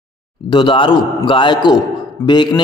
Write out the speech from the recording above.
दुधारू गाय को बेचने।